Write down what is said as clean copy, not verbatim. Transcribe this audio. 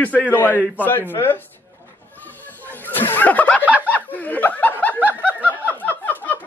You see the way he fucking... Soap first.